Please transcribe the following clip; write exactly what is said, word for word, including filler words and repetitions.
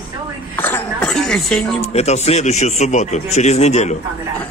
Если не Это в следующую субботу, через неделю.